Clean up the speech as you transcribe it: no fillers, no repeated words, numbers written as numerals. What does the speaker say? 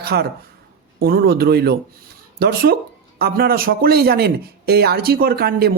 দেখার অনুরোধ রইল। দর্শক, আপনারা সকলেই জানেন এই আরজিকর কাণ্ডে।